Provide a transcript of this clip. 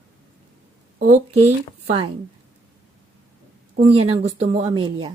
Okay, fine. Kung yan ang gusto mo, Amelia.